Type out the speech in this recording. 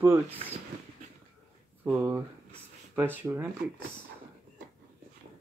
Boots for Special Olympics.